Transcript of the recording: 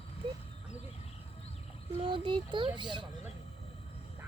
নদী তো।